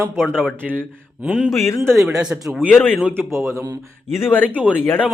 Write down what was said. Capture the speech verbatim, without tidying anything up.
போன்றவற்றில் முன்பு இருந்ததை விட சற்று உயர்வை நோக்கி போவதும், இதுவரைக்கும் ஒரு இடம்.